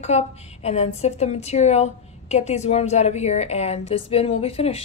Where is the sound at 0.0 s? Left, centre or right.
Left.